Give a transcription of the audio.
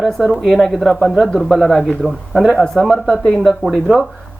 ಅರಸರು ಏನಾಗಿದ್ರಪ್ಪ ಅಂದ್ರೆ ದುರ್ಬಲರಾಗಿದ್ರು, ಅಂದ್ರೆ ಅಸಮರ್ಥತೆಯಿಂದ ಕೂಡಿದ್ರು.